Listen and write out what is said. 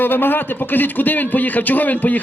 Вимагати, покажіть, куди він поїхав, чого він поїхав.